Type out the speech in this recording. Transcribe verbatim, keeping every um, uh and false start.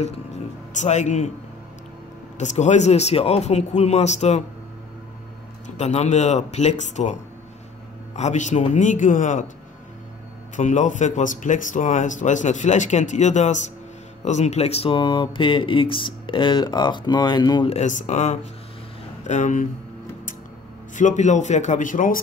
Zeigen. Das Gehäuse ist hier auch vom Coolmaster. Dann haben wir Plextor. Habe ich noch nie gehört. Vom Laufwerk, was Plextor heißt, weiß nicht. Vielleicht kennt ihr das. Das ist ein Plextor P X L acht neun null S A. Ähm, Floppy-Laufwerk habe ich raus.